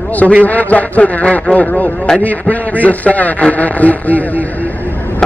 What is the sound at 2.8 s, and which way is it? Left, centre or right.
A man's voice, left.